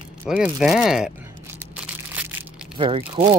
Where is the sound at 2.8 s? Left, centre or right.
Centre.